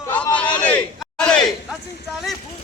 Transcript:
నశించాలి. భూ.